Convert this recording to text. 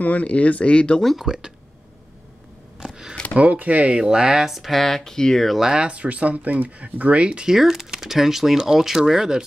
One is a Delinquent. Okay, last pack here. Last for something great here. Potentially an ultra rare. That's